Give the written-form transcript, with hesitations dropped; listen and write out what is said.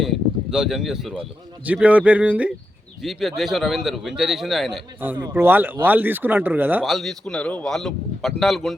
దౌర్జన్యం చేస్తారు వాళ్ళు. జీపీ ఎవరి పేరు మీద ఉంది? జీపీఎస్ దేశం రవీందర్ వెంచర్ చేసింది ఆయనే. అవును, ఇప్పుడు వాళ్ళు తీసుకుని అంటారు కదా. వాళ్ళు తీసుకున్నారు. వాళ్ళు 14 గుంటలు.